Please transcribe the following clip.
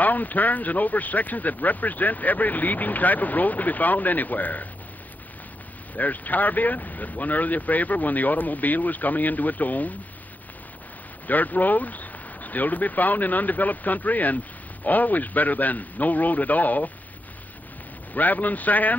Down turns and over sections that represent every leading type of road to be found anywhere. There's Tarvia, that won early favor when the automobile was coming into its own. Dirt roads, still to be found in undeveloped country and always better than no road at all. Gravel and sand.